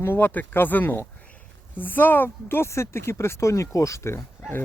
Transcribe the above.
Казино за досить такі пристойні кошти.